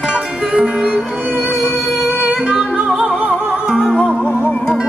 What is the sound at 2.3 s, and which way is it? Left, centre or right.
Music, centre.